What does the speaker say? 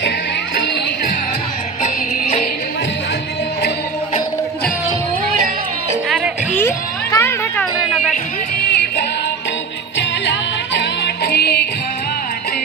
अरे ई काहे ढकल रे ना दीदी?